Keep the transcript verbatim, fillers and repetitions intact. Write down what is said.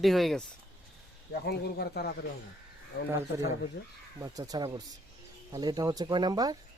হয়ে গেছে। এখন গরু করে তাড়াতাড়ি হবে, এখন বাচ্চা ছাড়া তাড়াতাড়ি হবে। পড়ছে। বাচ্চা ছাড়া পড়ছে। তাহলে এটা হচ্ছে কয় নাম্বার?